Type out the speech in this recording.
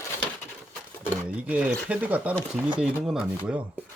네, 이게 패드가 따로 분리되어 있는 건 아니고요.